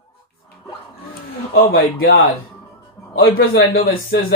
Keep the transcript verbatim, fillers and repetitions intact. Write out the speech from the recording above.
Oh my god. Only person I know that says